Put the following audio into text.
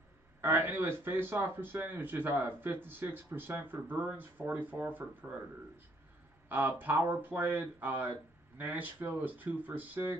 All right, anyways, face-off percentage is 56% for the Bruins, 44% for the Predators. Power play, Nashville was 2 for 6.